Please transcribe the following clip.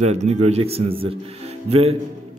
Düzeldiğini göreceksinizdir. Ve